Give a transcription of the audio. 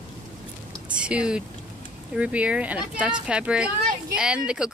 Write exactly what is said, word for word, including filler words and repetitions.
Two root beer and a Doctor Pepper and the Coca.